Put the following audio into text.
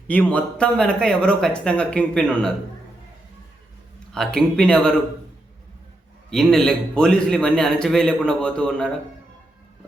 ఈ మొత్తం వెనక ఎవరో ఖచ్చితంగా కింగ్ పిన్ ఉన్నారు. ఆ కింగ్ పిన్ ఎవరు? ఇన్ని పోలీసులు ఇవన్నీ అణచివేయలేకుండా పోతూ ఉన్నారా?